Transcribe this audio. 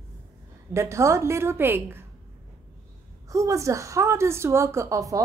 The third little pig, who was the hardest worker of